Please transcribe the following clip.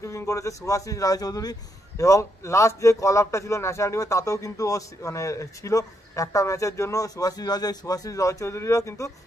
করেছে শুভাশিস রায়চৌধুরী। এবং লাস্ট যে কল আপটা ছিল ন্যাশনাল টিমে, তাতেও কিন্তু ও মানে ছিল একটা ম্যাচের জন্য শুভাশিস রয়চৌধুরীও কিন্তু।